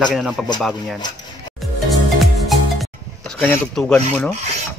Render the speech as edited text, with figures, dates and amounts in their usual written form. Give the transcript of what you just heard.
Laki na ng pagbabago niyan. Tapos ganyan tugtugan mo, no?